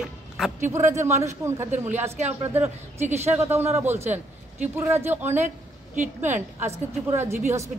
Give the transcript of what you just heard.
ত্রিপুরা রাজ্যের মানুষ কোন খাদ্যের মূল্য? আজকে আপনাদের চিকিৎসার কথা ওনারা বলছেন, ত্রিপুরা রাজ্যে অনেক ট্রিটমেন্ট আজকে ত্রিপুরা জিবি হসপিটাল।